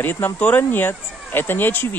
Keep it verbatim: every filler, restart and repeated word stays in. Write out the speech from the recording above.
Говорит нам Тора, нет, это не очевидно.